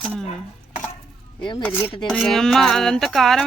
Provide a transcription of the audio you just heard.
ఏం మీరు గిట్ట తింటారు? అమ్మ, అదంతా కారం.